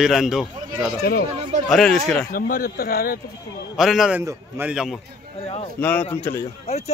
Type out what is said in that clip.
रहने दो ज़्यादा। चलो। अरे रिस्क रहा। नंबर जब तक आ रहे तो। अरे ना रहने दो, मैं नहीं जाऊँगा। अरे आओ। ना ना तुम चले जाओ। अरे।